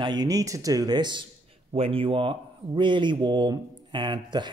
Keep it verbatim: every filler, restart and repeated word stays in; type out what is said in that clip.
Now you need to do this when you are really warm and the